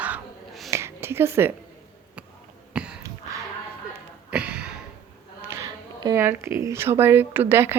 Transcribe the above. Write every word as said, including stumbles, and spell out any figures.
ঠিক আছে, এই আর কি, সবাই একটু দেখা।